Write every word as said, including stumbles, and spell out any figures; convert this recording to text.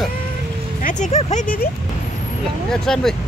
हाँचेको खै baby? Action.